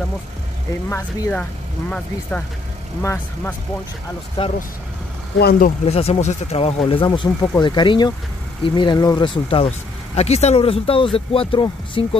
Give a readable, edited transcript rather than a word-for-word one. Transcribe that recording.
Damos más vida, más vista, más punch a los carros cuando les hacemos este trabajo. Les damos un poco de cariño y miren los resultados. Aquí están los resultados de 4, 5.